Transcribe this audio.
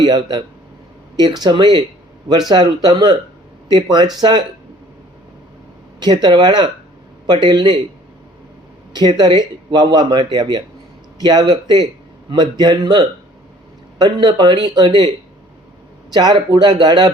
આવતા. એક સમયે વર્ષા ઋતુમાં તે પાંચસા ખેતરવાળા પટેલને ખેતરે વાવવા માટે આવ્યા. ત્યાં વખતે મધ્યાહનમાં અન્ન, પાણી અને ચાર પૂડા ગાળા.